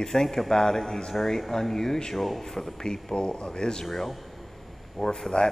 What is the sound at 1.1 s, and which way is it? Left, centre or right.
Speech, centre.